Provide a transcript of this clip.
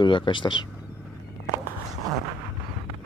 Arkadaşlar.